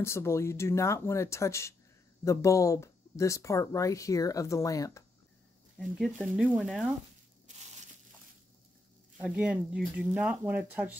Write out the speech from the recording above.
Principle, you do not want to touch the bulb, this part right here of the lamp. And get the new one out. Again, you do not want to touch